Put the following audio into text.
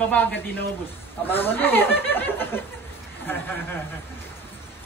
Babaga, di naubos. Kamamano.